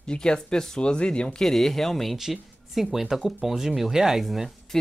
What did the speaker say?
de que as pessoas iriam querer realmente 50 cupons de R$ 1.000, né?